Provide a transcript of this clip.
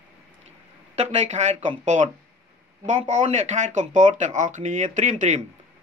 ទឹកដីខេត្តកំពត បងប្អូនអ្នកខេត្តកំពតទាំងអស់គ្នាត្រៀមត្រៀម។